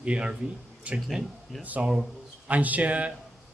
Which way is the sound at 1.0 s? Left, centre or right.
Centre.